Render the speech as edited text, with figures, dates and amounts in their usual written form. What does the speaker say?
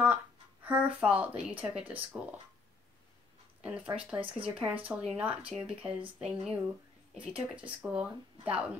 Not her fault that you took it to school in the first place, because your parents told you not to because they knew if you took it to school, that would